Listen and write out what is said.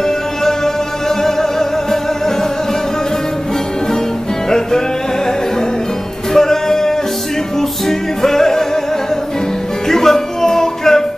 Até parece impossível que uma boca.